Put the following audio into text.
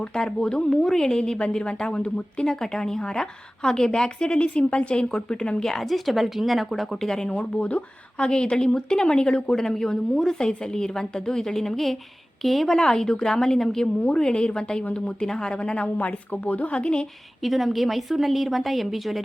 ನೋಡ್ತಾ ಇರ್ಬೋದು, ಮೂರು ಎಳೆಯಲ್ಲಿ ಬಂದಿರುವಂತಹ ಒಂದು ಮುತ್ತಿನ ಕಟಾಣಿ ಹಾರ. ಹಾಗೆ ಬ್ಯಾಕ್ ಸೈಡಲ್ಲಿ ಸಿಂಪಲ್ ಚೈನ್ ಕೊಟ್ಬಿಟ್ಟು ನಮಗೆ ಅಡ್ಜಸ್ಟಬಲ್ ರಿಂಗನ್ನು ಕೂಡ ಕೊಟ್ಟಿದ್ದಾರೆ, ನೋಡ್ಬೋದು. ಹಾಗೆ ಇದರಲ್ಲಿ ಮುತ್ತಿನ ಮಣಿಗಳು ಕೂಡ ನಮಗೆ ಒಂದು ಮೂರು ಸೈಜಲ್ಲಿ ಇರುವಂಥದ್ದು. ಇದರಲ್ಲಿ ನಮಗೆ ಕೇವಲ 5 ಗ್ರಾಮಲ್ಲಿ ನಮಗೆ ಮೂರು ಎಳೆ ಇರುವಂಥ ಈ ಒಂದು ಮುತ್ತಿನ ಹಾರವನ್ನು ನಾವು ಮಾಡಿಸ್ಕೋಬಹುದು. ಹಾಗೆಯೇ ಇದು ನಮಗೆ ಮೈಸೂರಿನಲ್ಲಿ ಇರುವಂಥ MB jewellery.